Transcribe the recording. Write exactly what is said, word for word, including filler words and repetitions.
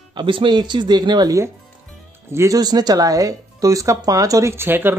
अब इसमें एक चीज देखने वाली है, ये जो इसने चला है तो इसका पांच और एक छह करने।